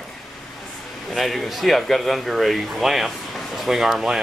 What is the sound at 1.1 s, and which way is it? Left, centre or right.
Speech, centre.